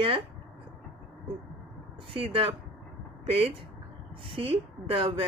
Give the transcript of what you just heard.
Here, see the page, see the